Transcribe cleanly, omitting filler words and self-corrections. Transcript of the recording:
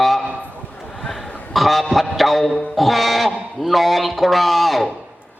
ข้าพเจ้าขอน้อมเกล้า